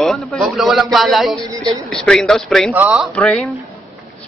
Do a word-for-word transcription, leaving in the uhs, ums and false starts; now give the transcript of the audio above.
Ano ba yun? Huwag na walang malay. Sprain daw, sprain. Oo. Sprain?